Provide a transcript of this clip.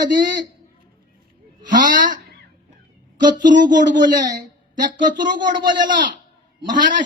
हा कचरू गोडबोले आहे, त्या कचरू गोडबोलेला महाराष्ट्र.